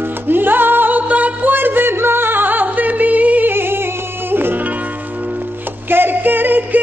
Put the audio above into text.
No te acuerdes más de mí, que.